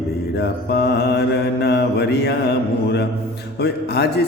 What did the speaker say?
બેડા પાર નાવરિયા મોરા. હવે આ જે